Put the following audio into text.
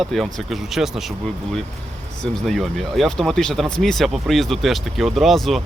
Я вам це кажу чесно, щоб ви були з цим знайомі. А автоматична трансмісія по приїзду теж таки одразу.